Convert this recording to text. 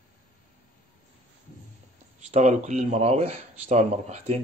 اشتغلوا كل المراوح، اشتغل مروحتين.